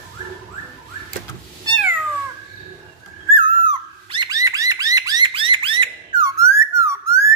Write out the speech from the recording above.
(no speech)